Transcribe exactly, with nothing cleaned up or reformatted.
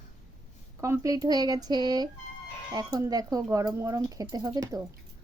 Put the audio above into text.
Complete হয়ে গেছে। এখন দেখো গরম গরম খেতে হবে তো।